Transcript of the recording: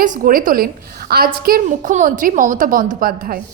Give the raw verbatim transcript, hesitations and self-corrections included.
গড়ে তোলেন আজকের মুখ্যমন্ত্রী মমতা বন্দ্যোপাধ্যায়।